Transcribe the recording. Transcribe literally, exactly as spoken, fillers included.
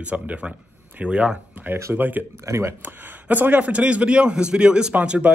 Something different. Here we are. I actually like it. Anyway, that's all I got for today's video. This video is sponsored by